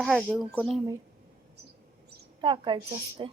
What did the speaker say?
हळदी कुंकू नेहमी टाकायचं असते.